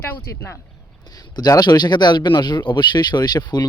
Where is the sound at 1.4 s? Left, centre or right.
Left.